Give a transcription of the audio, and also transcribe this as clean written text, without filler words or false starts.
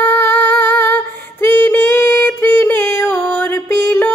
তৃণে তৃণে অর্পিল।